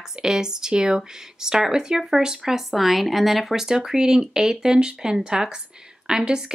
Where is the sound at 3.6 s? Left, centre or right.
Centre.